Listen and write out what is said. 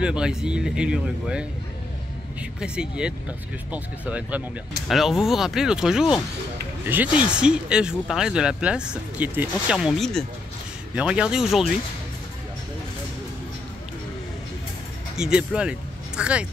Le Brésil et l'Uruguay. Je suis pressé d'y être parce que je pense que ça va être vraiment bien. Alors vous vous rappelez l'autre jour, j'étais ici et je vous parlais de la place qui était entièrement vide. Mais regardez aujourd'hui, il déploie les très